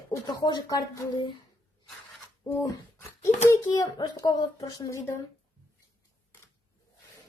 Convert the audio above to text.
У похожі карт були у Ідзі, які я розпаковувала в прошлому відео.